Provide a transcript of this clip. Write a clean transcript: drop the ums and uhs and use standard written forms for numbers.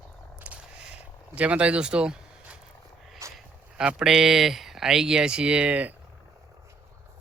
જય માતાજી દોસ્તો, આપણે આવી ગયા છીએ.